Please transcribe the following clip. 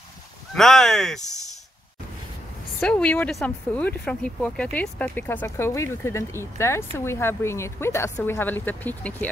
Nice! So we ordered some food from Hippokratis, but because of COVID we couldn't eat there, so we have bring it with us. So we have a little picnic here.